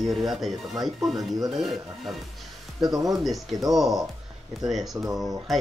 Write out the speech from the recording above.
夜あたりだと、まあ1本なんで夕方ぐらいかな、多分。だと思うんですけど、はい。